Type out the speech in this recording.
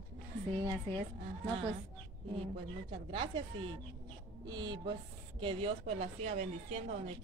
Sí, así es. Ajá. No, pues. Y pues muchas gracias y pues que Dios pues la siga bendiciendo donde